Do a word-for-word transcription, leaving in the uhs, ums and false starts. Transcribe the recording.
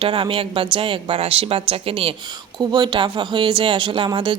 আমি একবার যাই একবার আসি বাচ্চাকে নিয়ে, খুবই টাফ হয়ে যায় আসলে আমাদের।